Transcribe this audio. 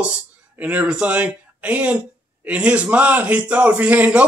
And everything. And in his mind, he thought if he handed